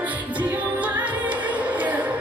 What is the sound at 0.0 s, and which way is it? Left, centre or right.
Music, centre.